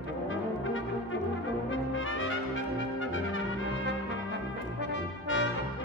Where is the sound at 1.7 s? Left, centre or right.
Left.